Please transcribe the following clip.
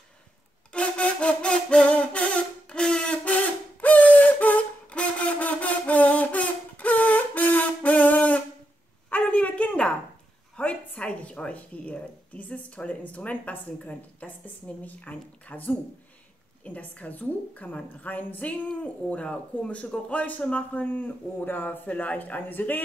Hallo liebe Kinder! Heute zeige ich euch, wie ihr dieses tolle Instrument basteln könnt. Das ist nämlich ein Kazoo. In das Kazoo kann man rein singen oder komische Geräusche machen oder vielleicht eine Sirene.